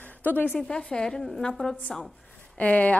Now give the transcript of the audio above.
Tudo isso interfere na produção.